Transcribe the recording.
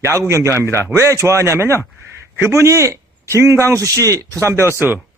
야구 경기합니다. 왜 좋아하냐면요. 그분이 김광수 씨 두산베어스.